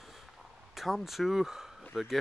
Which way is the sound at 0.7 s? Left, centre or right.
Centre.